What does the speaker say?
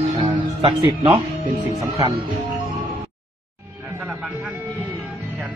ศักดิ์สิทธิ์เนาะเป็นสิ่งสำคัญ สำหรับบางท่านที่แขน